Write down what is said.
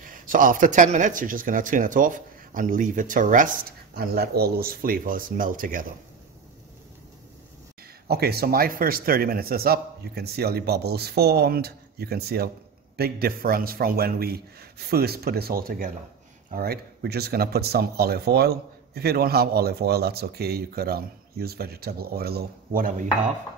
So after 10 minutes, you're just going to turn it off and leave it to rest and let all those flavors melt together. Okay, so my first 30 minutes is up. You can see all the bubbles formed. You can see a big difference from when we first put this all together. All right, we're just going to put some olive oil. If you don't have olive oil, that's okay. You could use vegetable oil or whatever you have.